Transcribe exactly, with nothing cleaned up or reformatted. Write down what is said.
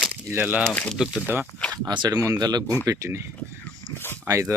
ಇಲ್ಲೆಲ್ಲ ಉದ್ದಕ್ಕೆ ಬಿದ್ದಾವ. ಆ ಸೈಡ್ ಮುಂದೆಲ್ಲ ಗುಂಪಿಟ್ಟಿನಿ. ಐದು.